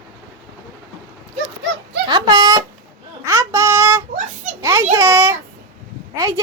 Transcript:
আব্বা, আব্বা, এই যে, এই যে।